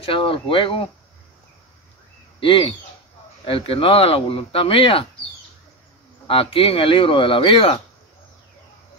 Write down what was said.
Echado al fuego, y el que no haga la voluntad mía, aquí en el libro de la vida.